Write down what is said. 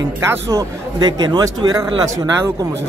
En caso de que no estuviera relacionado, como se